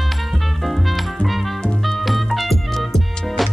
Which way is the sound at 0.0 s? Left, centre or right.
Centre.